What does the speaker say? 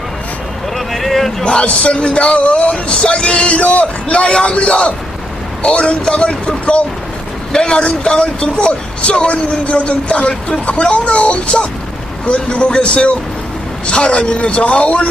맞습니다. 엄싹이 일어나야 합니다. 얼은 땅을 뚫고 메마른 땅을 뚫고 썩은 문드러진 땅을 뚫고 나오는 엄싹. 그건 누구겠어요? 사람이면서.